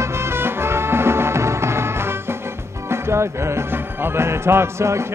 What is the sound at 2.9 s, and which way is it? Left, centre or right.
Music, right.